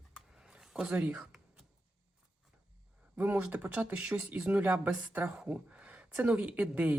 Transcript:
Козоріг. Ви можете почати щось із нуля без страху. Це нові ідеї.